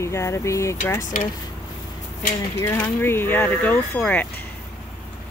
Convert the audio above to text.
You gotta be aggressive. And if you're hungry, you gotta go for it.